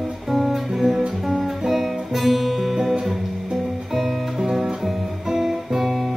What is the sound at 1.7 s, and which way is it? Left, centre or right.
Music, centre.